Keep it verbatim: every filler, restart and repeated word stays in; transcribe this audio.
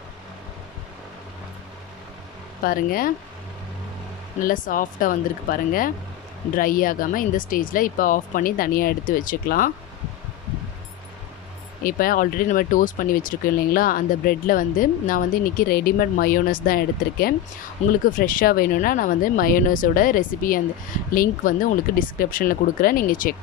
பாருங்கள், நல்லா சாஃப்டாக வந்திருக்கு பாருங்கள், ட்ரை ஆகாமல். இந்த ஸ்டேஜில் இப்போ ஆஃப் பண்ணி தனியாக எடுத்து வச்சுக்கலாம். இப்போ ஆல்ரெடி நம்ம டோஸ்ட் பண்ணி வச்சுருக்கோம் இல்லைங்களா, அந்த ப்ரெட்டில் வந்து நான் வந்து இன்றைக்கி ரெடிமேட் மயோனஸ் தான் எடுத்திருக்கேன். உங்களுக்கு ஃப்ரெஷ்ஷாக வேணும்னா நான் வந்து மயோனஸோட ரெசிபி அந்த லிங்க் வந்து உங்களுக்கு டிஸ்கிரிப்ஷனில் கொடுக்குறேன், நீங்கள் செக்.